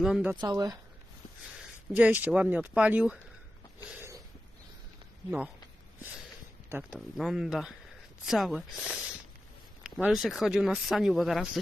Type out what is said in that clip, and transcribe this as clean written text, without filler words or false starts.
Wygląda całe. Gdzieś się ładnie odpalił. No. Tak to wygląda. Całe. Maluszek chodził na ssaniu, bo teraz coś